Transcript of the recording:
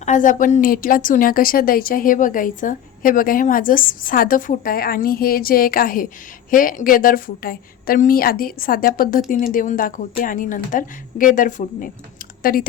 आज आपण नेटला चुन्या कशा द्यायच्या हे बघायचं. हे बघा, हे माझं साधं फूट आहे आणि हे जे एक आहे हे गेदर फूट आहे. तर मी आधी साध्या पद्धतीने देऊन दाखवते आणि नंतर गेदर फूटने. तर इथे.